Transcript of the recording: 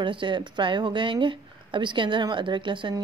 थोड़े से फ्राई हो गए होंगे। अब इसके अंदर हम अदरक लहसुन।